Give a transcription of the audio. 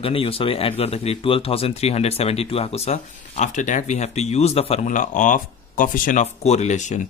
गर्ने। यो सबै एड गर्दाखेरि 12,372 आएको छ। After that, we have to use the formula of coefficient of correlation.